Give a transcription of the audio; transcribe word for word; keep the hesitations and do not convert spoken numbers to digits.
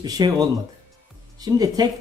Bir şey olmadı. Şimdi tek